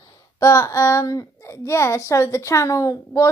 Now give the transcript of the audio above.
But yeah, so the channel was